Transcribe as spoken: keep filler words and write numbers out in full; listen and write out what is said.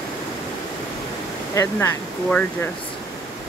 Isn't that gorgeous?